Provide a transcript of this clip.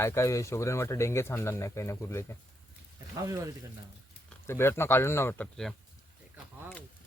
काय काय शोभरन वाटतं डेंगेच आणणार नाही काही नाही कुर्ल्याचे. ते बेट ना काढून ना वाटतं ते.